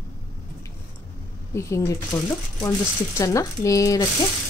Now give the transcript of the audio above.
ಈಗ ಹಿಂಗೆ ಇಟ್ಕೊಂಡು ಒಂದು ಸ್ಟಿಚ್ಚನ್ನು ನೇರಕ್ಕೆ.